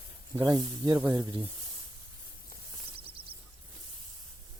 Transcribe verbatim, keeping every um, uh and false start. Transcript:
இங்கெல்லாம் ஈரப்பதம் இருக்குடி.